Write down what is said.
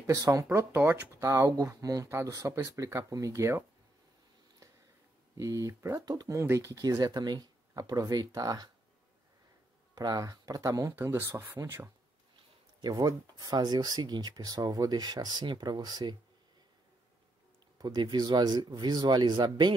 Pessoal, um protótipo, tá? Algo montado só para explicar pro Miguel. E para todo mundo aí que quiser também aproveitar para tá montando a sua fonte, ó. Eu vou fazer o seguinte, pessoal, eu vou deixar assim para você poder visualizar bem.